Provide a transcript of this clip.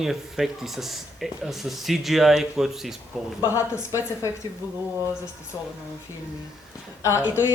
Ефекти, с CGI, който се използва. Багато спецефектів було застосовано у фільмі. А, і то.